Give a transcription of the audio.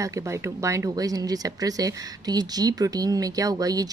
आके बाइंड होगा इस रिसेप्टर से, तो ये जी प्रोटीन में क्या होगा, ये।